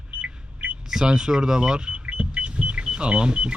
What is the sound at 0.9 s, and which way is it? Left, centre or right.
Speech, centre.